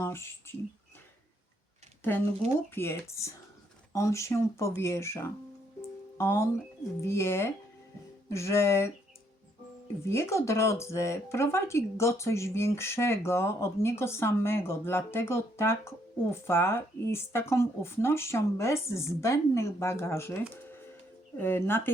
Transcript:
Ten głupiec, on się powierza. On wie, że w jego drodze prowadzi go coś większego od niego samego, dlatego tak ufa i z taką ufnością bez zbędnych bagaży na tej